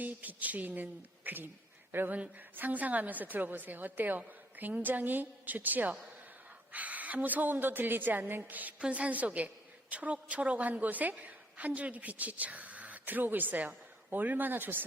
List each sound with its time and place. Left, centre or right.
0.0 s a woman's voice: right
2.1 s a woman's voice: right